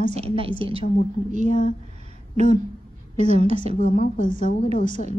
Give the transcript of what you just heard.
Nó sẽ đại diện cho một mũi đơn. Bây giờ chúng ta sẽ vừa móc vừa giấu cái đầu sợi.